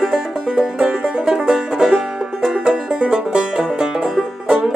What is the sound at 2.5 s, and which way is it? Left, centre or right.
Music, right.